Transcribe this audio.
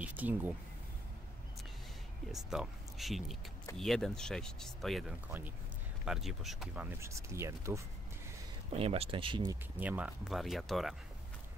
Liftingu. Jest to silnik 1.6 101 koni, bardziej poszukiwany przez klientów, ponieważ ten silnik nie ma wariatora.